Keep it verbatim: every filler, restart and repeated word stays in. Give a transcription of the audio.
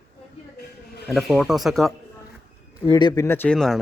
എന്റെ ഫോട്ടോസൊക്കെ വീഡിയോ പിന്നെ ചെയ്യുന്നതാണ്.